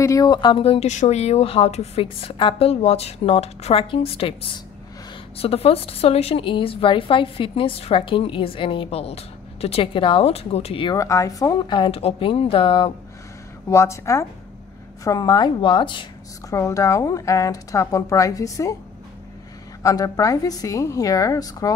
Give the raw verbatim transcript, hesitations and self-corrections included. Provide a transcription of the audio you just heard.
Video, I'm going to show you how to fix Apple Watch not tracking steps. So the first solution is verify fitness tracking is enabled. To check it out, go to your iPhone and open the Watch app. From My Watch, scroll down and tap on Privacy. Under Privacy, here scroll